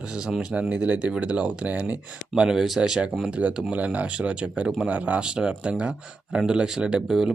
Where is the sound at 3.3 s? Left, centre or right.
Right.